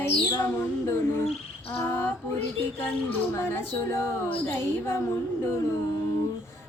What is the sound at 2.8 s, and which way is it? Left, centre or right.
Speech, left.